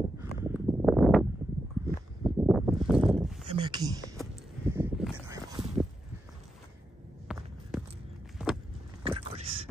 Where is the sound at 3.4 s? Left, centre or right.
Centre.